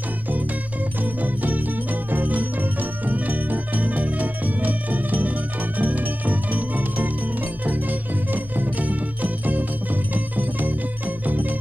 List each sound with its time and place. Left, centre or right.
1.0 s music: right